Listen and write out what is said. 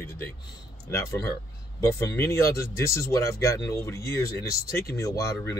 Today, not from her, but from many others. This is what I've gotten over the years, and it's taken me a while to really